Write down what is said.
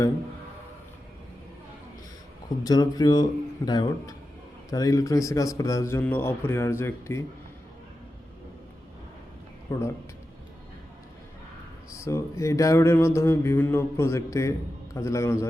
খুব জনপ্রিয় ডায়োড, যারা ইলেকট্রনিক্সে কাজ করে তাদের জন্য অপরিহার্য একটি প্রোডাক্ট। সো এই ডায়োডের মাধ্যমে বিভিন্ন প্রজেক্টে কাজে লাগানো যায়।